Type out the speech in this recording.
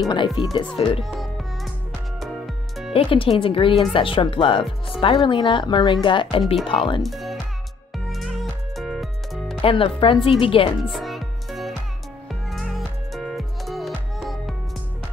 When I feed this food. It contains ingredients that shrimp love: spirulina, moringa, and bee pollen. And the frenzy begins.